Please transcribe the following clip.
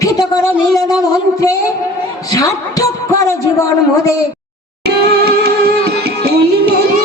কর মিলন মন্ত্রে, সার্থক কর জীবন মোদে।